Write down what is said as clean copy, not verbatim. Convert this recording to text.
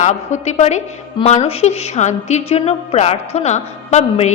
লাভ হতে পারে। মানসিক শান্তির জন্য প্রার্থনা বা।